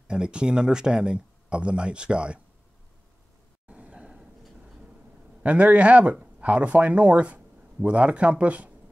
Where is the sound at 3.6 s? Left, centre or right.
Centre.